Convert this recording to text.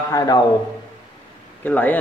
Hai đầu cái lẫy.